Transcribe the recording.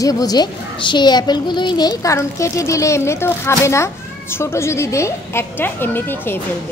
বুঝে সেই অ্যাপেলগুলোই নেই, কারণ কেটে দিলে এমনিতেও খাবে না, ছোট যদি দেই একটা এমনিতেই খেয়ে ফেলবে।